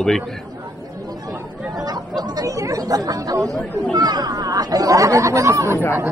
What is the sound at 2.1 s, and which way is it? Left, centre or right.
Chatter, right.